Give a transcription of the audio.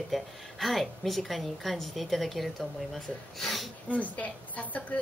て、はい、身近に感じていただけると思います。そして早速。